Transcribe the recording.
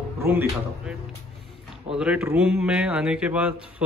Room दिखाता हूँ। Alright, room में आने के बाद।